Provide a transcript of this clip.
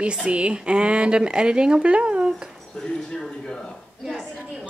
BC, and I'm editing a vlog. So he was here when you got up? Yes.